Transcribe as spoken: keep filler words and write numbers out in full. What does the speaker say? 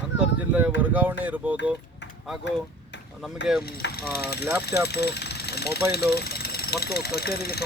ಅಂತರ್ ಜಿಲ್ಲೆ ವರ್ಗಾವಣೆ ಇರ್ಬೋದು ಹಾಗೂ ನಮಗೆ ಲ್ಯಾಪ್ಟ್ಯಾಪು, ಮೊಬೈಲು ಮತ್ತು ಕಚೇರಿಗೆ.